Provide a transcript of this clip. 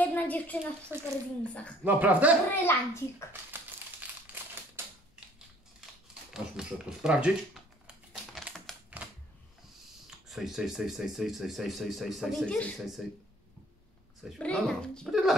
Jedna dziewczyna w Super Wingsach. Naprawdę? Brylancik. Aż muszę to sprawdzić. Sej, sej, sej, sej, sej, sej, sej, sej, sej, sej, sej, sej, sej, sej. Sej. Brylancik.